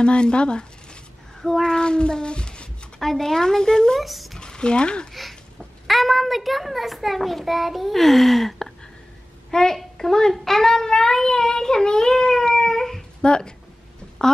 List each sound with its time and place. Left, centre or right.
0.0 s speech: left
1.4 s speech: centre
3.0 s child singing: centre
4.0 s speech: centre
4.4 s speech: left
5.9 s a child's voice: centre
10.3 s child singing: centre
13.2 s speech: left